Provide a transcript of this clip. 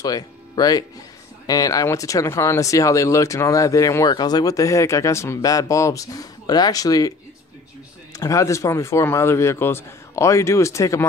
Way, right? And I went to turn the car on to see how they looked and all that. They didn't work. I was like, what the heck? I got some bad bulbs. But actually, I've had this problem before in my other vehicles. All you do is take them